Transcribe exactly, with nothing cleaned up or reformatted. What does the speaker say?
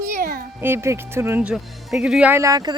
İyi peki turuncu. Peki Rüya ile arkadaş.